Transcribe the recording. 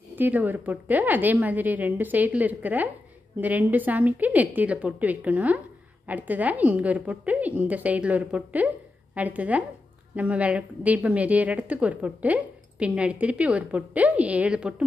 நெத்தியில் ஒரு பொட்டு, அதே மாதிரி ரெண்டு சைடில் இருக்கிற இந்த ரெண்டு சாமிக்கு நெத்தியில் பொட்டு வைக்கணும். அடுத்ததாக இங்கே ஒரு பொட்டு, இந்த சைடில் ஒரு பொட்டு, அடுத்ததாக நம்ம தீபம் எரியற இடத்துக்கு ஒரு பொட்டு, பின்னாடி திருப்பி ஒரு பொட்டு, 7 பொட்டு.